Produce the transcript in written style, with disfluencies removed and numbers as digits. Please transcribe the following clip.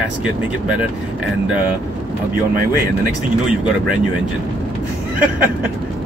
Gasket, make it better, and I'll be on my way. And the next thing you know, you've got a brand new engine.